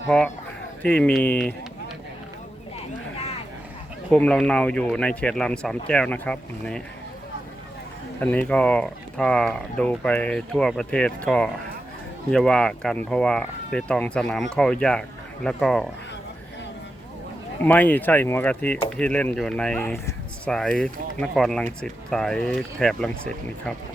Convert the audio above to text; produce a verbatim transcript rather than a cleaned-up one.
เพาะที่มี ภูมิลำเนาอยู่ในเขตลำสามแก้วนะครับอันนี้ อันนี้ก็ถ้าดูไปทั่วประเทศก็ อย่าว่ากันเพราะว่าเปตองสนามเข้ายากแล้วก็ ไม่ใช่หัวกะทิที่เล่นอยู่ในสายนครรังสิตสายแถบรังสิตนี่ครับ